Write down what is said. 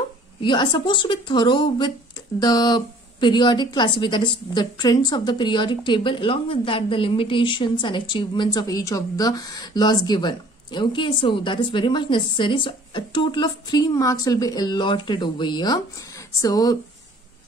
You are supposed to be thorough with the periodic classification, that is the trends of the periodic table, along with that the limitations and achievements of each of the laws given. Okay, so that is very much necessary. So a total of 3 marks will be allotted over here. So